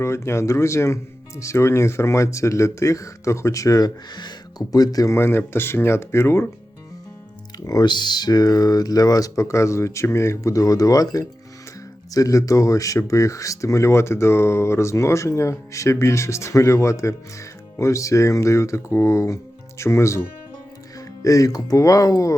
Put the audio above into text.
Доброго дня, друзі! Сьогодні інформація для тих, хто хоче купити в мене пташенят пірур. Ось для вас показую, чим я їх буду годувати. Це для того, щоб їх стимулювати до розмноження, ще більше стимулювати. Ось я їм даю таку чумизу. Я її купував.